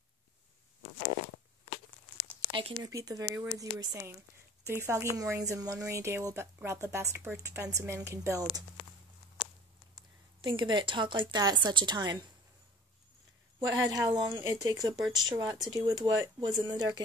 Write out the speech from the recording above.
I can repeat the very words you were saying. 3 foggy mornings and one rainy day will rot the best birch fence a man can build. Think of it, talk like that at such a time. What had how long it takes a birch to rot to do with what was in the dark?